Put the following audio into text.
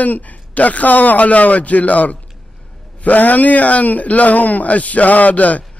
تقع على وجه الأرض، فهنيئا لهم الشهادة.